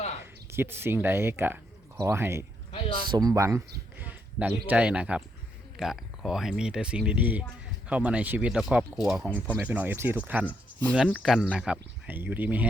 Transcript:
คิดสิ่งใดกะขอให้ สมหวัง ดังใจนะครับ กะขอให้มีแต่สิ่งดีๆ เข้ามาในชีวิตและครอบครัวของพ่อแม่พี่น้อง FC ทุกท่านเหมือนกันนะครับ ให้อยู่ดีมีแฮ